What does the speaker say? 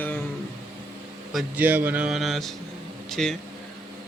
ભજીયા બનાવવાના છે.